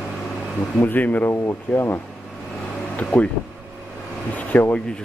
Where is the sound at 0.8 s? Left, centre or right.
Left.